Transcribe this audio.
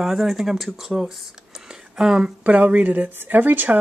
I think I'm too close. But I'll read it. It's every child.